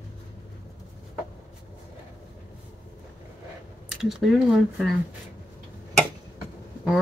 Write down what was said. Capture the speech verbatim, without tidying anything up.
Just leave it alone for now. Or